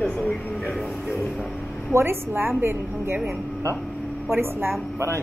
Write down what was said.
So we can get one kill with them. What is lamb in Hungarian? Huh? What is lamb?